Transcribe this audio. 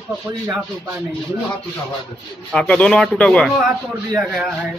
कोई यहाँ पे उपाय नहीं है। आपका दोनों हाथ टूटा हुआ है? दोनों हाथ तोड़ दिया गया है।